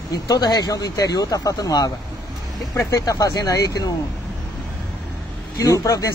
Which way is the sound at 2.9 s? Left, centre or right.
Left.